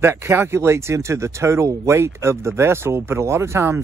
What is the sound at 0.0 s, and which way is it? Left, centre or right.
Speech, right.